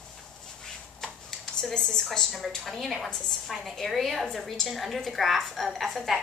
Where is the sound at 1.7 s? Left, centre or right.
Centre.